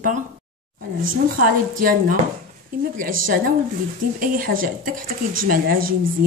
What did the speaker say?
غنعجنوا الخليط ديالنا اما بالعجانه ولا باليدين، باي حاجة عندك، حتى كيتجمع العجين مزيان.